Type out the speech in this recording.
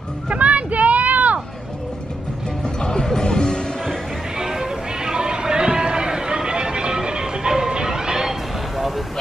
Come on, Dale!